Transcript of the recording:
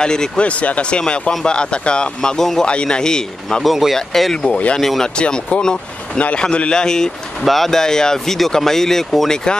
Alirequest akasema ya kwamba ataka magongo aina hii, magongo ya elbow, yani unatia mkono, na alhamdulillah baada ya video kama ile kuonekana.